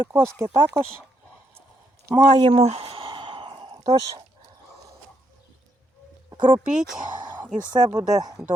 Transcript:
Абрикоски також маємо. Тож кропіть, і все буде добре.